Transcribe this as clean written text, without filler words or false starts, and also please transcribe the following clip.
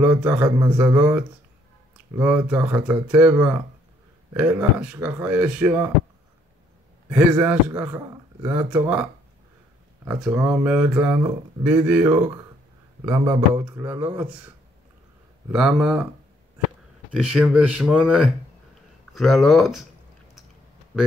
לא תחת מזלות, לא תחת הטבע, אלא השגחה ישירה. איזה השגחה? זה התורה. התורה אומרת לנו בדיוק למה באות קללות, למה 98 קללות.